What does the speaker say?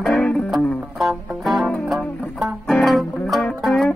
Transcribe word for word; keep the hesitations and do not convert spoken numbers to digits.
(no speech)